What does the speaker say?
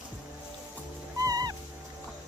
(no speech)